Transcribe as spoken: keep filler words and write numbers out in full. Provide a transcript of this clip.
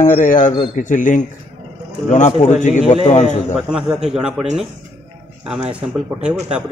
ସାଙ୍ଗରେ ଏହାର କିଛି ଲିଙ୍କ ଜଣାପଡ଼ୁଛି କି ବର୍ତ୍ତମାନ ସୁଦ୍ଧା? ବର୍ତ୍ତମାନ ସୁଦ୍ଧା କିଛି ଜଣାପଡ଼ିନି। ଆମେ ସାମ୍ପଲ୍ ପଠାଇବୁ, ତାପରେ।